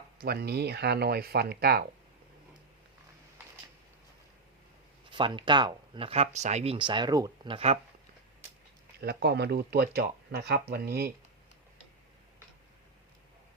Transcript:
วันนี้ฮานอยฟัน 9 ฟัน 9 นะครับ สายวิ่งสายรูดนะครับ แล้วก็มาดูตัวเจาะนะครับวันนี้